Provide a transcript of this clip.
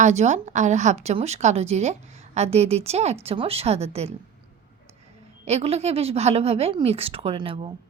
আজওয়ান আর half চামচ কালো জিরে, আর দিয়ে দিচ্ছি 1 চামচ সাদা তেল। এগুলোকে বেশ ভালোভাবে মিক্সড করে নেব।